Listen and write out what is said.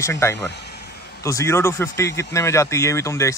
Timer, तो 0 to 50 कितने में जाती है ये भी तुम देख।